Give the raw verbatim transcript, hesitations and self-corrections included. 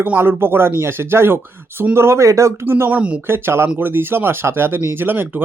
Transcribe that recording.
এরকম আলুর পকোড়া নিয়ে আসে। যাই হোক, সুন্দরভাবে এটাও একটু কিন্তু আমার মুখে চালান করে দিয়েছিলাম, আর সাথে সাথে নিয়েছিলাম একটু।